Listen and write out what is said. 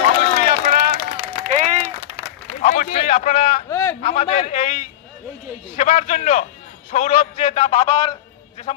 অবশ্যই আপনারা আমাদের এই সেবার জন্য সৌরভ যে তা বাবার যে।